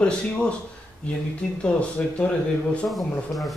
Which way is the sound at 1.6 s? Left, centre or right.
Centre.